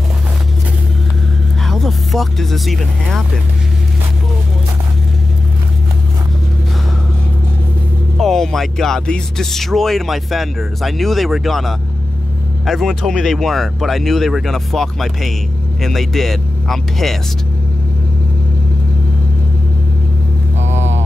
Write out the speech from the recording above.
How the fuck does this even happen? Oh my god, these destroyed my fenders. I knew they were gonna. Everyone told me they weren't, but I knew they were gonna fuck my paint, and they did. I'm pissed. Oh.